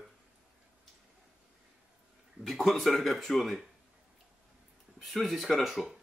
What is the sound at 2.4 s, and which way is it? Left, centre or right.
Speech, centre.